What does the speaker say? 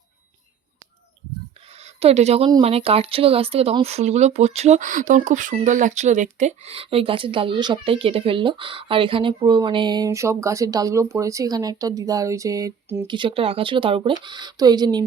তো এটা যখন মানে কাটছিলো গাছ থেকে, তখন ফুলগুলো পড়ছিলো, তখন খুব সুন্দর লাগছিলো দেখতে। ওই গাছের ডালগুলো সবটাই কেটে ফেললো। আর এখানে পুরো মানে সব গাছের ডালগুলো পড়েছে। এখানে একটা দিদার ওই যে কিছু একটা রাখা ছিল তার উপরে। তো এই যে নিম।